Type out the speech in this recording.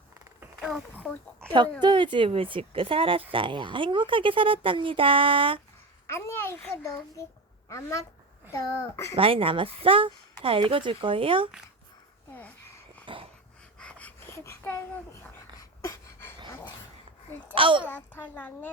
벽돌집을 짓고 살았어요. 행복하게 살았답니다. 아니야, 이거 여기 남았어. 많이 남았어? 다 읽어줄 거예요? 네. 아우. 나타나네.